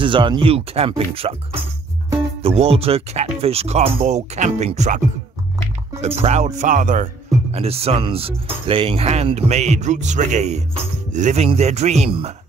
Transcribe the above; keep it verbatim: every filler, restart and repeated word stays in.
Is our new camping truck, the Walter Catfish Combo Camping Truck. A proud father and his sons playing handmade roots reggae, living their dream.